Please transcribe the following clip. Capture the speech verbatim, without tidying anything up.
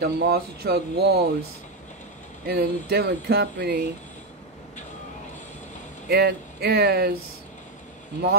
The Monster Truck Wars in a different company. It is.